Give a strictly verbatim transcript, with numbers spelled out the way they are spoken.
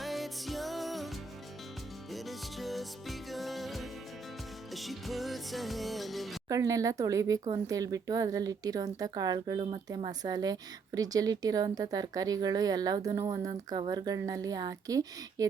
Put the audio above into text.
It's young, and it's just begun. As she puts her hand in ಗಳನ್ನೆಲ್ಲ ತೊಳಿಬೇಕು ಅಂತೇಳ್ಬಿಟ್ಟು ಅದರಲ್ಲಿ ಇಟ್ಟಿರೋವಂಥ ಕಾಳುಗಳು ಮತ್ತು ಮಸಾಲೆ, ಫ್ರಿಜ್ಜಲ್ಲಿ ಇಟ್ಟಿರೋವಂಥ ತರಕಾರಿಗಳು ಎಲ್ಲದನ್ನು ಒಂದೊಂದು ಕವರ್ಗಳಲ್ಲಿ ಹಾಕಿ.